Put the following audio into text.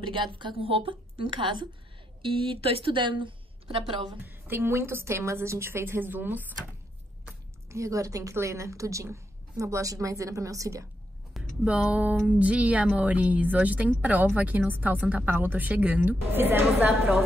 Obrigada por ficar com roupa em casa. E tô estudando pra prova. Tem muitos temas, a gente fez resumos. E agora tem que ler, né? Tudinho. Uma bolacha de maisena pra me auxiliar. Bom dia, amores! Hoje tem prova aqui no Hospital Santa Paula, tô chegando. Fizemos a prova.